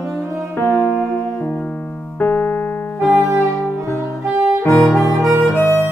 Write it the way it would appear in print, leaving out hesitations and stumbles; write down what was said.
(no speech)